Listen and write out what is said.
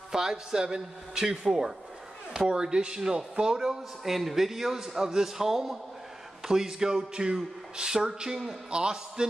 5724. For additional photos and videos of this home, please go to searchingaustin.